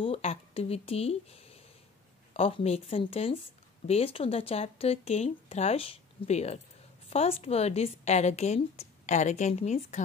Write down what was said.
Activity of make sentence based on the chapter King Thrushbeard. First word is arrogant. Arrogant means.